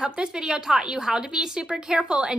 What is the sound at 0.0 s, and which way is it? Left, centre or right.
Speech, right.